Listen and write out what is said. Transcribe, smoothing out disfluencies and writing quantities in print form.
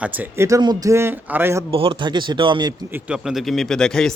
আচ্ছা, এটার মধ্যে 2.5 হাত বহর থাকে, সেটাও আমি একটু আপনাদেরকে মেপে দেখাই।